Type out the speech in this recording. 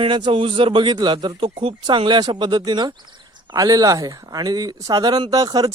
महिन्याचा ऊस जर बघितला तर तो खूप चांगल्या अशा पद्धतीनं आलेला आहे आणि साधारणतः खर्च.